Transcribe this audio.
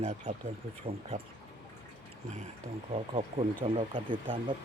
นะครับท่านผู้ชมครับ ต้องขอขอบคุณสำหรับการติดตามรับ